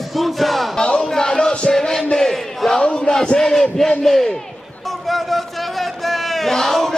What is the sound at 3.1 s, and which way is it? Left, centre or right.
Battle cry, centre.